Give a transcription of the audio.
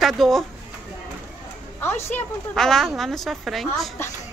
Apontador. Aonde tem apontador? Ah lá, lá na sua frente. Ah, tá.